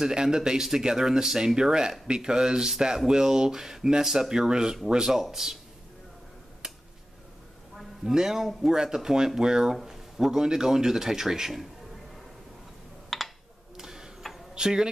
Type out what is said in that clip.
And the base together in the same burette, because that will mess up your results. Now we're at the point where we're going to go and do the titration. So you're going to